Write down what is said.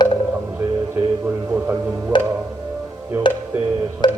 상세 제불보살님과 역대.